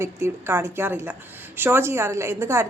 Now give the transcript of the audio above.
വ്യക്തി കാണിക്കാറില്ല, ഷോ ചെയ്യാറില്ല. എന്ത് കാര്യത്തിലും.